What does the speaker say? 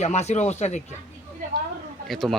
মাছের অবস্থা দেখে। এত।